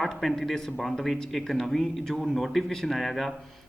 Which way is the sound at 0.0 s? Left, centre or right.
Centre.